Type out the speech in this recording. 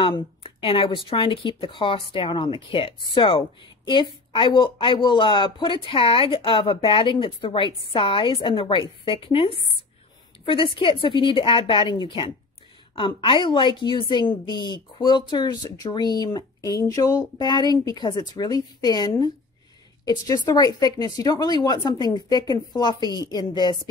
And I was trying to keep the cost down on the kit. So if I will put a tag of a batting that's the right size and the right thickness for this kit. So if you need to add batting, you can. I like using the Quilter's Dream Angel batting because it's really thin. It's just the right thickness. You don't really want something thick and fluffy in this.